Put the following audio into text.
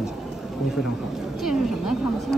工艺非常好。这个是什么？看不清。